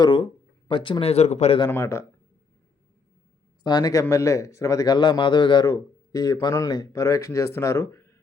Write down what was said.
పశ్చిమ నియోజకవర్గ పరిధి అన్నమాట. స్థానిక ఎమ్మెల్యే శ్రీమతి గల్లా మాధవి గారు ఈ పనుల్ని పర్యవేక్షణ చేస్తున్నారు.